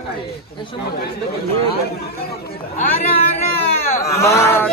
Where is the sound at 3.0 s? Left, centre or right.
Left.